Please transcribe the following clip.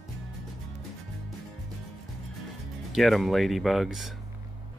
Get 'em, ladybugs.